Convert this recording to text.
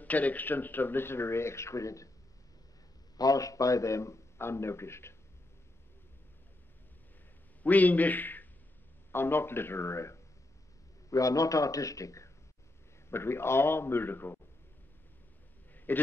Telic sense of literary exquisite passed by them unnoticed. We English are not literary. We are not artistic, but we are musical. It